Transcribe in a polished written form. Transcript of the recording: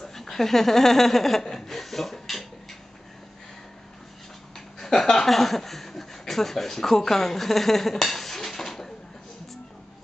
交換。